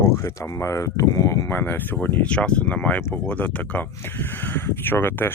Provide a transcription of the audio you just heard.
Трохи там, тому в мене сьогодні і часу немає, погода така. Вчора теж.